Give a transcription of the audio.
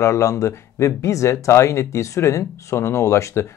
Yararlandı ve bize tayin ettiği sürenin sonuna ulaştı.